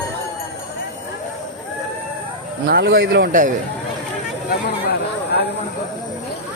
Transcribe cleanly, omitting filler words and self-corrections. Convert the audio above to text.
4, 5లో ఉంటాయి అవి.